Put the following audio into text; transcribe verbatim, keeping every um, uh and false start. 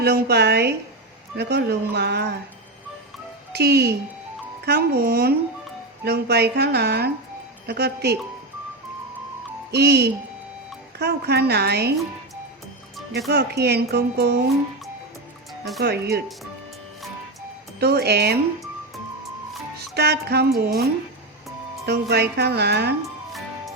ลงไป แล้วก็ลงมา T ข้างบน ลงไปข้างหลัง แล้วก็ติด E เข้าข้างใน แล้วก็เขียนกลมๆ แล้วก็หยุด ตัว M start ข้างบน ลงไปข้างหลัง